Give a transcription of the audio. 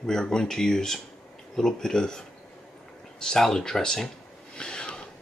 We are going to use a little bit of salad dressing.